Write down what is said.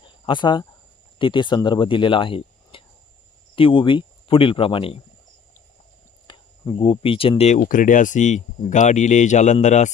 असा तेथे संदर्भ दिलेला आहे. ती ओवी पुढीलप्रमाणे. गोपीचंदे उकरड्यासी, गाडीले जालंधरासी.